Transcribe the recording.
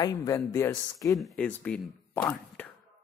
When their skin is being burnt.